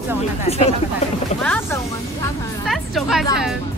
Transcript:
我们要等我们其他团员 39块钱。